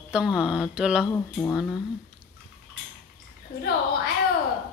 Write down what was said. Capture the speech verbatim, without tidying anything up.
Tông họ cho lo hùa nó. Cứ đồ ai.